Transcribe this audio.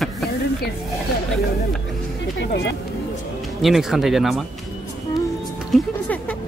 ನೀನು ಇಸ್ಕೊಂತ ಇದೆಯಾ ನಮ್ಮ?